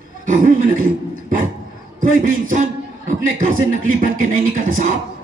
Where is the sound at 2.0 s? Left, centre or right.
Right.